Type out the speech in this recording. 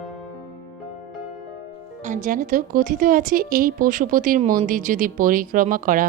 আর জানো তো, কথিত আছে এই পশুপতির মন্দির যদি পরিক্রমা করা